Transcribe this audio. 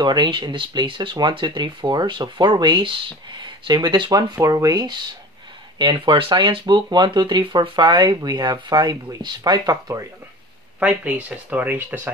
To arrange in these places, 1, 2, 3, 4. So 4 ways. Same with this one, 4 ways. And for science book, 1, 2, 3, 4, 5, we have 5 ways, 5 factorial. 5 places to arrange the science.